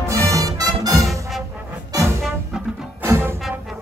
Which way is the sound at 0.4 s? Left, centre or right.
Right.